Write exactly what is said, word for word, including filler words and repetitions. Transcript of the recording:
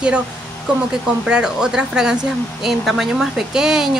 Quiero como que comprar otras fragancias en tamaño más pequeño.